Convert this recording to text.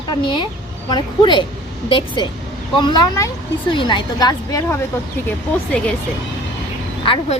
নিয়ে মানে খুঁড়ে দেখছে কমলাও নাই, কিছুই নাই, তো গাছ বের হবে কোত্থেকে, পচে গেছে। আর।